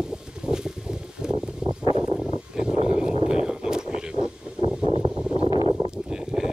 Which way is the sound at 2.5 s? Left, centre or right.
Centre.